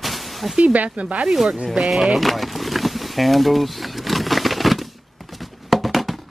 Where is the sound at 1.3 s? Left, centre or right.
Centre.